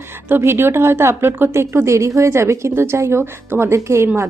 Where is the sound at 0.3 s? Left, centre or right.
Right.